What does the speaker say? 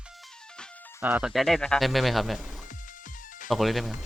สนใจเล่นไหมครับ เล่นไหมครับเนี่ย สองคนเล่นได้ไหมครับ